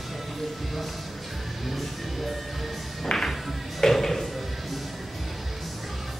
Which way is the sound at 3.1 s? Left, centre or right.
Left.